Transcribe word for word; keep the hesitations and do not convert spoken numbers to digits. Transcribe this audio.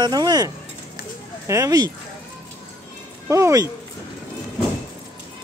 तुम्हें हैं भाई? ओ भाई।